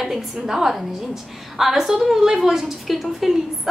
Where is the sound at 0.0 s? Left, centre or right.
Centre.